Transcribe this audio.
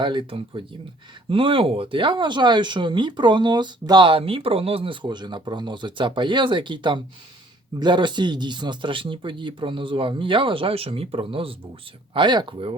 Далі тому подібне. Ну і от, я вважаю, що мій прогноз, да, мій прогноз не схожий на прогноз отця Паєза, який там для Росії дійсно страшні події прогнозував. Я вважаю, що мій прогноз збувся. А як ви?